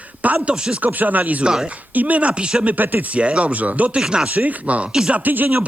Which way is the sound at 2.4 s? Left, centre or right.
Right.